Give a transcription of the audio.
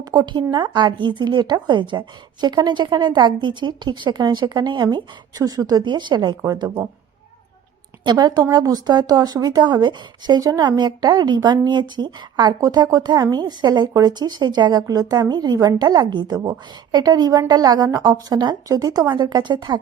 কঠিন না আর ইজিলি এটা হয়ে যায়। যেখানে যেখানে দাগ দিচ্ছি ঠিক সেখানে সেখানেই আমি সুতো দিয়ে সেলাই করে দেবো। এবার তোমরা বুঝতে হয়তো অসুবিধা হবে, সেই জন্য আমি একটা রিবান নিয়েছি, আর কোথায় কোথায় আমি সেলাই করেছি সেই জায়গাগুলোতে আমি রিবানটা লাগিয়ে দেবো। এটা রিবানটা লাগানো অপশনাল, যদি তোমাদের কাছে থাকে।